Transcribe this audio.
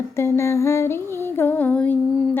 Hari Govinda.